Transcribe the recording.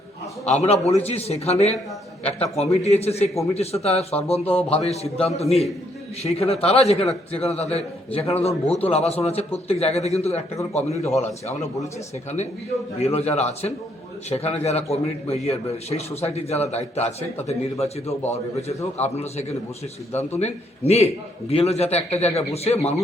আমরা বলেছি সেখানে একটা কমিটি আছে, সেই কমিটির সাথে সর্বন্তভাবে সিদ্ধান্ত নিয়ে সেইখানে তারা যেখানে যেখানে তাদের যেখানে ধরুন বহুতল আবাসন আছে, প্রত্যেক জায়গাতে কিন্তু একটা করে কমিউনিটি হল আছে। আমরা বলেছি সেখানে বিএলও যারা আছেন, সেখানে যারা কমিউনিটি সেই সোসাইটির যারা দায়িত্ব আছেন, তাতে নির্বাচিত হোক বা অনির্বাচিত হোক, আপনারা সেখানে বসে সিদ্ধান্ত নিন, নিয়ে বিএলও যাতে একটা জায়গায় বসে মানুষ।